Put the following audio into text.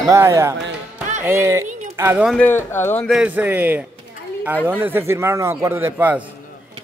Vaya. ¿A dónde se firmaron los acuerdos de paz?